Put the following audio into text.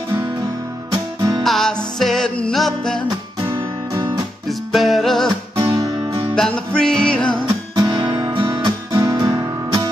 I said nothing is better than the freedom.